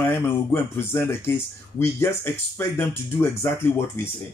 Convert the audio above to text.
And we go and present a case, we just expect them to do exactly what we say.